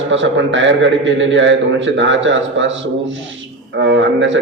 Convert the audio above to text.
आसपास आपण टायर गाडी केलेली आहे. 210च्या आसपास ऊस आणण्यासाठी.